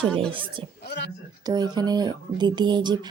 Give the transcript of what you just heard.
চলে এসেছি। তো এখানে দিদি এই যে।